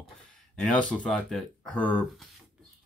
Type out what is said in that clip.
And I also thought that her